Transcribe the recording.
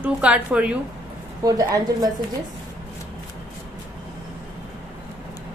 Two card for you for the angel messages.